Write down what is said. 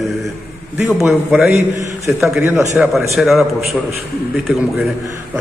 Digo porque por ahí se está queriendo hacer aparecer ahora, viste, como que no.